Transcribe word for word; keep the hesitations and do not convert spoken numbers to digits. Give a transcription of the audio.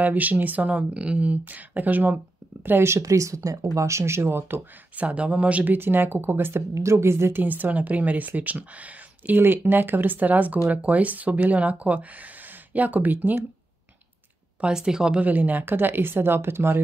Više nisu ono, da kažemo, previše prisutne u vašem životu sada. Ovo može biti neko koga ste drug iz detinjstva, na primjer, i slično. Ili neka vrsta razgovora koji su bili onako jako bitni, pa ste ih obavili nekada i sada opet moraju.